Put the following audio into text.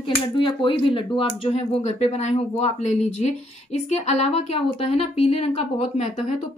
के लड्डू या कोई भी लड्डू आप जो है वो घर पे बनाए हो वो आप ले लीजिए। इसके अलावा क्या होता है ना, पीले रंग का बहुत महत्व है, तो।